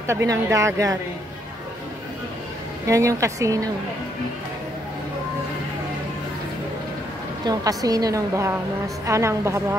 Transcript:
Tabi ng dagat. Yan yung casino. Ito yung casino ng Bahamas. Ah, ng Bahamas.